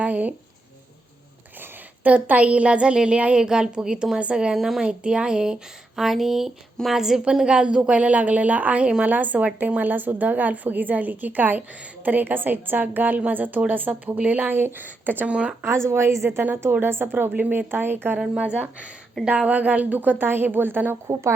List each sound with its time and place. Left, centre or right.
0.0 s speech: right
2.0 s a woman's voice: right; by 4.9 s centre
4.9 s a woman's voice: right
15.3 s a woman's voice: right
15.6 s a woman's voice: right
18.2 s a woman's voice: centre; by 21.0 s right
21.1 s a woman's voice: right